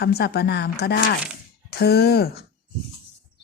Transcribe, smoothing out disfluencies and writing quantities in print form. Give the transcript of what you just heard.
คำสรรพนามก็ได้ เธอ